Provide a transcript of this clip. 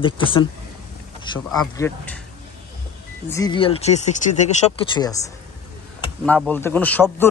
দেখতেছেন সব upgrade, JBL 360 থেকে সব কিছুই আছে, না বলতে কোনো শব্দ।